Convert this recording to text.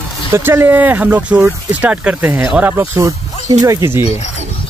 तो चलिए हम लोग शूट स्टार्ट करते हैं और आप लोग शूट एंजॉय कीजिए।